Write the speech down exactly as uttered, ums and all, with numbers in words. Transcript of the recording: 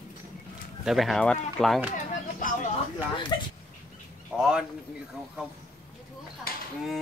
เดี๋ยวไปหาวัดล้าง ที่ร้าน อ๋อนี่เขาเขา อืม